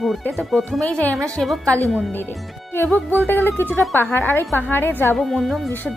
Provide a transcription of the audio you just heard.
ঘুরতে। তো প্রথমেই যাই আমরা সেবক কালী মন্দিরে। সেবক বলতে গেলে কিছুটা পাহাড়, আর এই পাহাড়ে যাব মনোরম দৃশ্য।